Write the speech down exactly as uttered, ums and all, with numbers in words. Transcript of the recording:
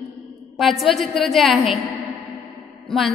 पाचवं चित्र जे आहे. मान.